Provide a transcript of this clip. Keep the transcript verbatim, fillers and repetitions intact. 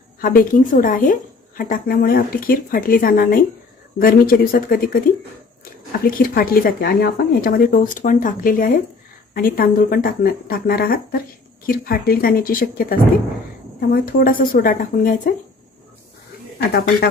हा बेकिंग सोडा आहे, हा टाकल्यामुळे आपली खीर फाटली जाणार नाही. गरमीच्या दिवसात कधी कधी आपली खीर फाटली जाते आणि आपण याच्यामध्ये टोस्ट पण टाकलेले आहेत आणि तांदूळ पण टाकणार टाकणार आहात, तर खीर फाटली जाण्याची शक्यता असते, त्यामुळे थोडासा सोडा टाकून घ्यायचा आहे. आता आपण टाक.